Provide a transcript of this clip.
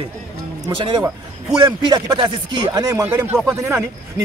Umeshanielewa? Kule mpira akipata Aziz Ki, anayemwangalia mtu wa kwanza ni nani? Ni